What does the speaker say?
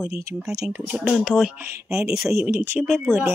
Thì chúng ta tranh thủ chốt đơn thôi. Đấy, để sở hữu những chiếc bếp vừa đẹp.